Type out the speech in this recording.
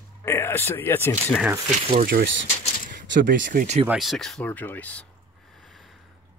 Yeah, so yeah, it's inch and a half for the floor joist. So basically 2x6 floor joists.